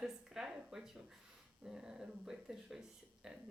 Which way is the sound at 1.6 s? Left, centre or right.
Centre.